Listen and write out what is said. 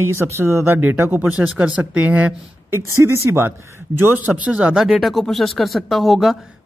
ये सबसे ज़्यादा डेटा को प्रोसेस कर सकते हैं। एक सीधी सी बात, जो सबसे ज़्यादा डेटा को प्रोसेस कर सकता होगा।